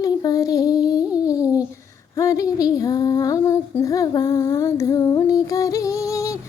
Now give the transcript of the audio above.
పరే హరిరిహాముగ్ధవాధూనికరే.